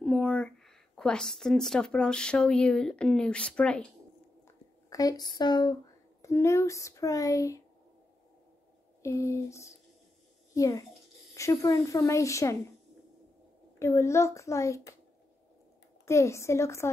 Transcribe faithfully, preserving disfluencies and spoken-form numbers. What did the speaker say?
More quests and stuff, but I'll show you a new spray. Okay, so the new spray is here. Trooper information. It will look like this. It looks like